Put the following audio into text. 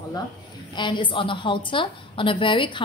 And it's on a halter, on a very